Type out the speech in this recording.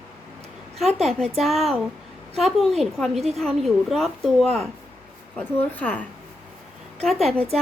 ข้าแต่พระเจ้า ข้าพระองค์เห็นความยุติธรรมอยู่รอบตัว ขอโทษค่ะ ข้าแต่พระเจ้า